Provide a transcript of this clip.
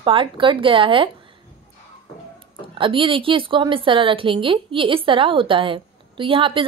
Part cut गया है। अब ये देखिए, इसको हम इस तरह रख लेंगे, ये इस तरह होता है। तो यहाँ पे।